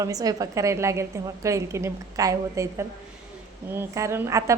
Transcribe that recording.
मी स्वयंपाक करायला लागेल तेव्हा कळेल की नेमकं काय होतं आहे तर. कारण आता.